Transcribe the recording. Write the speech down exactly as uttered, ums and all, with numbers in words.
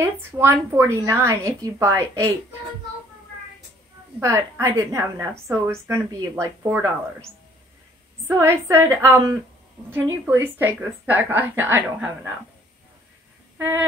It's one forty-nine if you buy eight. But I didn't have enough, so it was gonna be like four dollars. So I said, um, can you please take this back? I, I don't have enough. And